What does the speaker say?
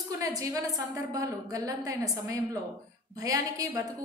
చూసుకునే జీవన సందర్భాలు గల్లంతైన సమయంలో భయానికి బతుకు.